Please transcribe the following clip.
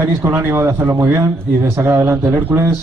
Venís con ánimo de hacerlo muy bien y de sacar adelante el Hércules.